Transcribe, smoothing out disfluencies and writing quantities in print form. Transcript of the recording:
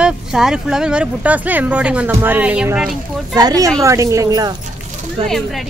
Sorry ஃபுல்லாகவே இந்த மாதிரி புட்டாஸ்ல எம்ப்ராய்டிங் வந்த மாதிரி இல்லைங்களா? எம்ப்ராய்டிங் போட்டு. சரி, எம்ப்ராய்டிங் இல்லைங்களா? எம்ப்ராய்டிங்.